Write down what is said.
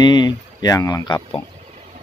Ini yang lengkap, Pong.